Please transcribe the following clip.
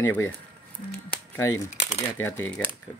Ini ya Bu ya. Kain. Jadi hati-hati.